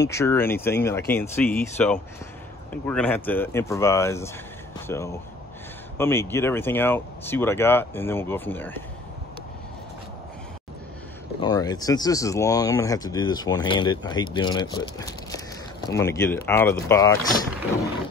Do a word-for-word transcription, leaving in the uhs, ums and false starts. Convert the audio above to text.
Puncture anything that I can't see, so I think we're gonna have to improvise. So let me get everything out, see what I got, and then we'll go from there. All right, since this is long, I'm gonna have to do this one-handed. I hate doing it, but I'm gonna get it out of the box.